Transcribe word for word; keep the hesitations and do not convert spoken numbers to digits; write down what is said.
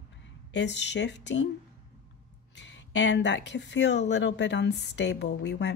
is shifting, and that can feel a little bit unstable. We went